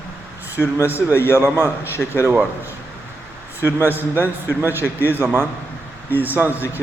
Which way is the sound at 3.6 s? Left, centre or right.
Right.